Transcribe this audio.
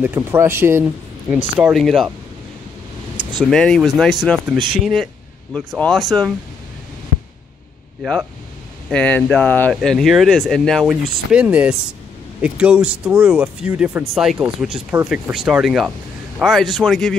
The compression and starting it up. So Manny was nice enough to machine it. Looks awesome. Yep. And here it is. And now when you spin this, it goes through a few different cycles, which is perfect for starting up. All right, I just want to give you